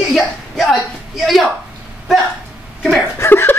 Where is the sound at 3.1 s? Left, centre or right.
Left.